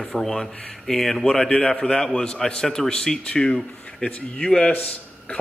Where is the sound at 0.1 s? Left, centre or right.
Centre.